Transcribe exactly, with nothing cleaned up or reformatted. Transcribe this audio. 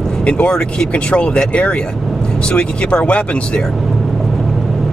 In order to keep control of that area so we can keep our weapons there.